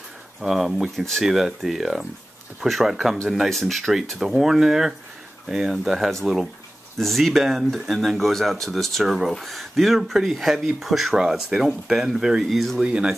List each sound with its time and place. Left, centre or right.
0.4 s speech: centre
12.8 s speech: centre